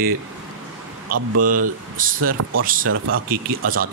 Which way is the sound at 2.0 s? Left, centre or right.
Right.